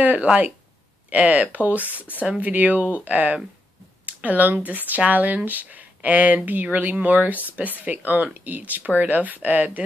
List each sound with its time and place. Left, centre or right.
0.0 s speech: right
2.2 s speech: right
4.0 s a sound: right
4.6 s speech: right